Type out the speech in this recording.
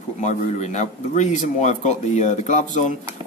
Put my ruler in. Now, the reason why I've got the gloves on